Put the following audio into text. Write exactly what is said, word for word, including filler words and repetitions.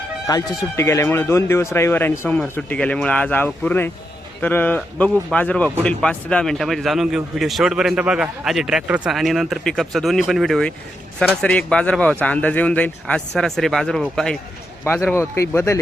कालची सुट्टी गेल्यामुळे, दोन दिवस रविवार आणि सोमवार सुट्टी गेल्यामुळे आज आवक पूर्ण आहे. तर अ, बघू बाजारभाव पुढील पाच ते दहा मिनिटामध्ये जाणून घेऊ. व्हिडिओ शेवटपर्यंत बघा. आधी ट्रॅक्टरचा आणि नंतर पिकअपचा दोन्ही पण व्हिडिओ आहे. सरासरी एक बाजारभावाचा अंदाज येऊन जाईल. आज सरासरी बाजारभाव काय आहे? बाजारभावात काही बदल आहे.